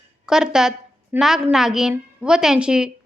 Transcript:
करतात नाग नागिन व त्यांची.